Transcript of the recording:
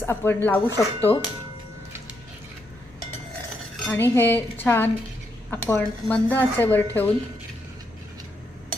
आपण लावू शकतो आणि हे छान आपण मंद आचेवर ठेवून.